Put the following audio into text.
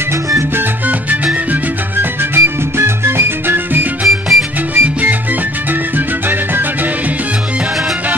Baile con Palmieri y su charanga.